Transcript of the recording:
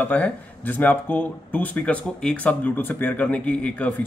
आता है, जिसमें आपको टू स्पीकर्स को एक साथ ब्लूटूथ से पेयर करने की एक फीचर।